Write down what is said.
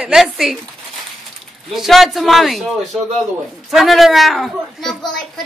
Let's see. Look, Show it to mommy. Show it. Show the other way. Turn it around. No, but like put